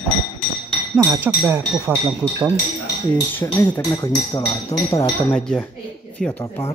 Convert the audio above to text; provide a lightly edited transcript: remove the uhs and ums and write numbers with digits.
Na hát csak bepofátlankodtam, és nézzétek meg, hogy mit találtam. Találtam egy fiatal párt.